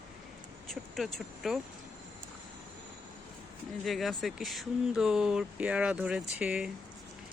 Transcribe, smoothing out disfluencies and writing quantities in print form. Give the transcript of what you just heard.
ছোট্ট ছোট্ট। এই যে গাছে কি সুন্দর পেয়ারা ধরেছে।